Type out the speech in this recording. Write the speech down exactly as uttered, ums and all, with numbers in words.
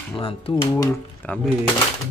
Mantul, kita ambil.